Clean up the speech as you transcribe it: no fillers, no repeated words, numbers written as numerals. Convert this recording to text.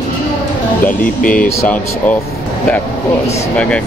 Dalipe Sounds Off. Tapos mga